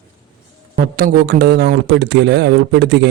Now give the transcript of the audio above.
മൊത്തം കോക്കേണ്ടത് നാ ഉൾപ്പെടുത്തിയാൽ അത് ഉൾപ്പെടുത്തി.